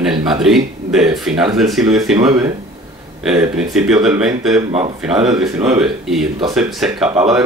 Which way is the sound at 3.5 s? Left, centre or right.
Centre.